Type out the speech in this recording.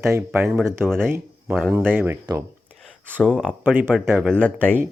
பயன்படுத்துவதை மறந்தே விட்டோம். ஸோ அப்படிப்பட்ட வெல்லத்தை.